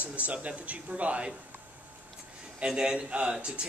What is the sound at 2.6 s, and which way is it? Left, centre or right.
Speech, centre.